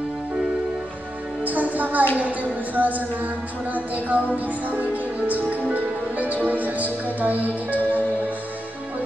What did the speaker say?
천사가 이르되 무서워하지 마라. 보라, 내가 온 백성에게 미칠 큰 기쁨의 좋은 소식을 너희에게 전하노라.